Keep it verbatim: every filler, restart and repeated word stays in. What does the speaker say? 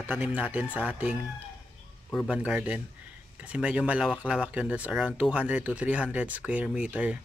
Tanim natin sa ating urban garden. Kasi medyo malawak-lawak yun. That's around two hundred to three hundred square meter.